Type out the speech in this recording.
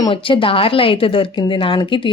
వచ్చే దారిలో అయితే దొరికింది నాన్నకి.